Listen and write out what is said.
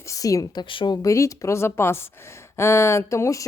Всім. Так що беріть про запас. Тому що.